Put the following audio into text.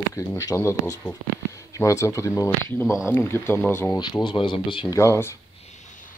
Gegen einen Standardauspuff. Ich mache jetzt einfach die Maschine mal an und gebe dann mal so stoßweise ein bisschen Gas.